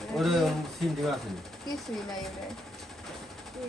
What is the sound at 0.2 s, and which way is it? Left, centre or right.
Speech, centre.